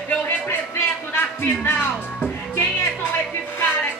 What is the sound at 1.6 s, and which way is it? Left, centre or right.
Music, left.